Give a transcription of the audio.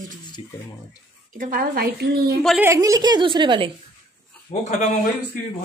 Sticker मार। ये तो पापा वाइट ही नहीं है। बोले रैग नहीं लेके आए दूसरे वाले? वो खत्म हो गई उसकी भी।